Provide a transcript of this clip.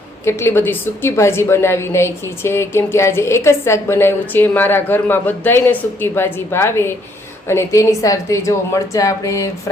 કેટલી બધી સૂકી ભાજી બનાવી નાખી છે, કેમ કે આજે એક જ શાક બનાવ્યું છે. મારા ઘરમાં બધાયને સૂકી ભાજી ભાવે. અને તેની સાથે જો મરચાં આપણે.